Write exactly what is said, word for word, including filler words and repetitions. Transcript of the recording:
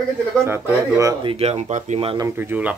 satu, dua, tiga, empat, lima, enam, tujuh, delapan.